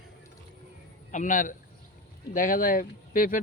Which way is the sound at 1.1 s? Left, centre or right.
Left.